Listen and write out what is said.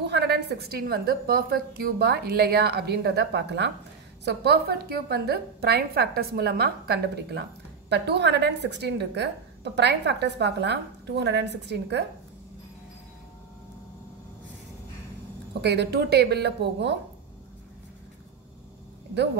216 வந்து perfect Cuba இல்லையா அப்படின்றத பார்க்கலாம். So perfect cube வந்து ப்ரைம் ஃபேக்டர்ஸ் மூலமாக கண்டுபிடிக்கலாம். இப்போ 216 இருக்குது. இப்போ ப்ரைம் ஃபேக்டர்ஸ் பார்க்கலாம். 216க்கு ஓகே, இது 2 டேபிளில் போகும், இது.